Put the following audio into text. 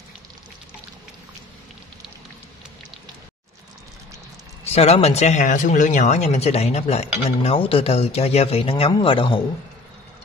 Sau đó mình sẽ hạ xuống lửa nhỏ nha, mình sẽ đậy nắp lại, mình nấu từ từ cho gia vị nó ngấm vào đậu hũ.